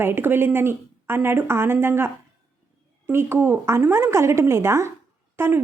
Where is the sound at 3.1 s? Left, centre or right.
Right.